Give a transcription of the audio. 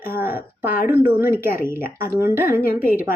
പാടുണ്ടോയെന്നും എനിക്കറിയില്ല. അതുകൊണ്ടാണ് ഞാൻ പേര്.